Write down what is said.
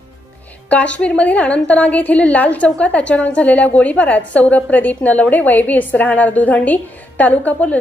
काश्मीरमधील अनंतनाग येथील लाल चौकात अचानक झालेल्या गोळीबारात सौरभ प्रदीप नलवडे, वय 20, राहणार दुधंडी, तालुका पलूस.